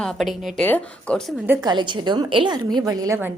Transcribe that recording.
அப்படின்னுட்டு கொட்ஸு வந்து கழிச்சதும் எல்லாருமே வெளியில வந்து.